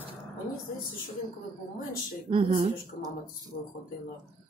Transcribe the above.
Мені здається, що він коли був менший, коли Сережка мама з собою ходила.